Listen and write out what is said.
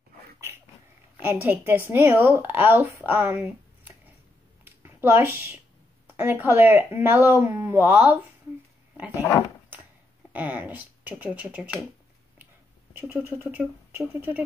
And take this new e.l.f. Blush in the color Mellow Mauve, I think. And just choo choo choo choo choo. Choo choo choo choo choo choo choo choo.